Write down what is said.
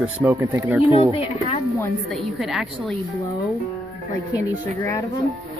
They're smoking, thinking they're cool. You know, they had ones that you could actually blow like candy sugar out of them.